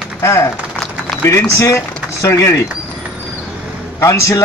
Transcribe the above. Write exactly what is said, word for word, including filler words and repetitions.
হ্যাঁ, Birinchi Swargiary, councillor.